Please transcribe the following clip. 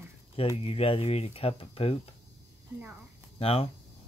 So you'd rather eat a cup of poop? No. No?